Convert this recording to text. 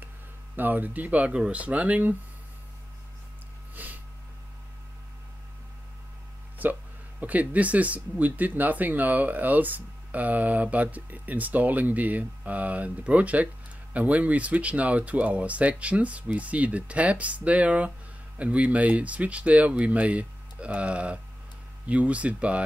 Now the debugger is running. So, okay, this is, we did nothing now else but installing the project. And when we switch now to our sections, we see the tabs there, and we may switch there. We may use it by